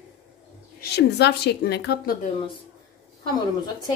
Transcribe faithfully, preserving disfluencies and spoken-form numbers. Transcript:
Şimdi zarf şekline katladığımız hamurumuza tek